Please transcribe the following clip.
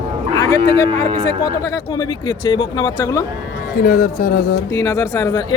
আগের থেকে পার পিসে কত টাকা কমে বিক্রি হচ্ছে এই বকনা বাচ্চাগুলো? 3000, 4000। 3000, 4000।